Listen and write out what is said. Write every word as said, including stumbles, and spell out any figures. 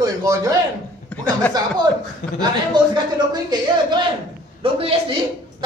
Kau join. Bukan besar pun. R M baru seratus dua puluh ringgit je join. dua puluh U S D.